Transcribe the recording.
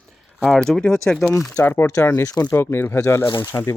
আর জমিটি হচ্ছে একদম 4x4 নিষ্কণ্টক, নির্ভেজাল এবং শান্তি।